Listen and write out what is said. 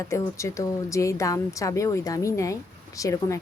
হচ্ছে তো যেই দাম চাবে ওই দামই নেয়, সেরকম।